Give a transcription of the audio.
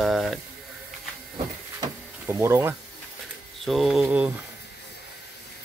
Pemborong lah. So.